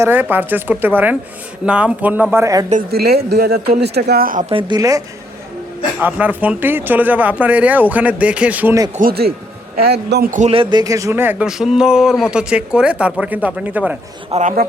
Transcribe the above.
Purchase করতে পারেন। নাম, phone number, address দিলে 2040 টাকা আপনি দিলে আপনার ফোনটি চলে যাবে আপনার এরিয়ায়। ওখানে দেখে শুনে খুঁজে একদম খুলে দেখে শুনে একদম সুন্দর মতো চেক করে তারপর কিন্তু আপনি নিতে পারেন। আর আমরা